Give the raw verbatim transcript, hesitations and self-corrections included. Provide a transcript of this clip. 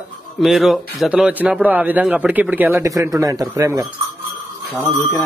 మీరు జతలో వచ్చినప్పుడు ఆ విధంగా అప్పటికి ఇప్పటికి ఎలా డిఫరెంట్ ఉన్నాయంటారు ప్రేమ్ గారు? చాలా వీక్.